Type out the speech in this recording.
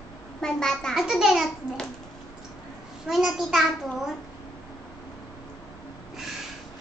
May bata. Ito din, ito din. May natitapo.